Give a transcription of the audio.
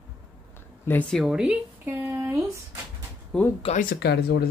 Let's see what it is, guys. Oh, guys, look at it. What is